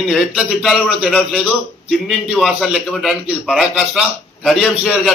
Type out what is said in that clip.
నేను ఎట్లా తిట్టాలో కూడా తెలియట్లేదు. తిన్నింటి వాసాలు లెక్క పెట్టడానికి ఇది పరాకాష్ట. కడియం శ్రీహరి గారు.